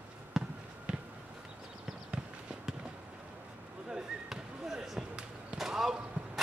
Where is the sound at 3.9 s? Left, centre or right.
Centre.